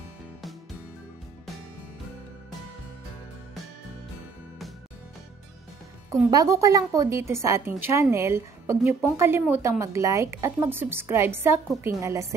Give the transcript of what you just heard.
Kung bago ka lang po dito sa ating channel, huwag niyo pong kalimutang mag-like at mag-subscribe sa Cooking Ala.